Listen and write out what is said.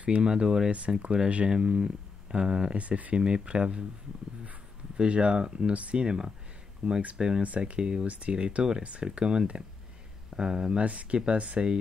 Filmadores encorajam esse filme para ver no cinema, uma experiência que os diretores recomendam. Mas que passei.